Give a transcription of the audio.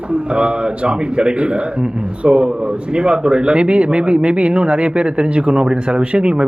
ஜாமீன் கிடைக்கல. So cinema துறையில மேபி இன்னும் நிறைய பேரை தெரிஞ்சுக்கணும் அப்படின்னு சில விஷயங்கள்.